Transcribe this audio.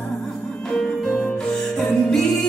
En mi